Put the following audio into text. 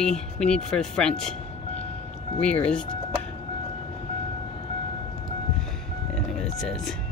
We need for the front. Rear is, I don't know what it says.